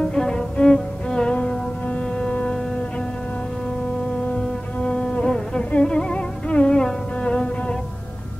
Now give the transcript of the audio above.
(no speech)